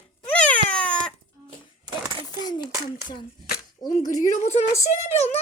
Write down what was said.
Ne? Efendim komutan. Oğlum gri robota nasıl yeniliyorsun lan?